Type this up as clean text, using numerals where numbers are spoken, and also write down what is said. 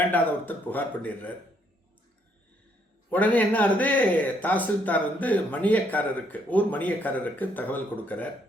வேண்டாத ஒருத்தர் புகார் பண்ணிடுறார். உடனே என்ன ஆகுது, தாசில்தார் வந்து மணியக்காரருக்கு, ஊர் மணியக்காரருக்கு தகவல் கொடுக்கிறார்.